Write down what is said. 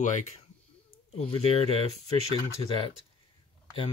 Like over there to fish into that M.